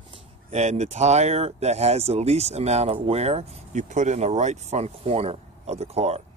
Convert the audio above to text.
And the tire that has the least amount of wear, you put in the right front corner of the car.